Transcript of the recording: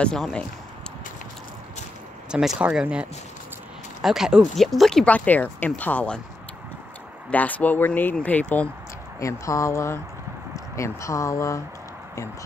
Not me. Somebody's cargo net. Okay. Oh, yeah, looky right there. Impala. That's what we're needing, people. Impala, Impala, Impala.